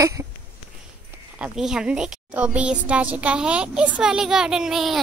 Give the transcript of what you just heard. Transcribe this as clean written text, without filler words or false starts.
अभी हम देखें तो बीस्ट आ चुका है इस वाले गार्डन में।